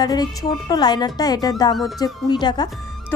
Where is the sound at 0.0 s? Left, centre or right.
Centre.